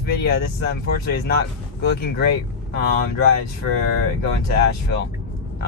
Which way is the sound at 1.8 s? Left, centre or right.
Left.